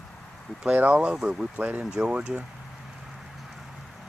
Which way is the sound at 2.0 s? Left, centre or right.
Centre.